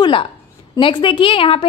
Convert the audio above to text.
Next देखिए यहाँ पे।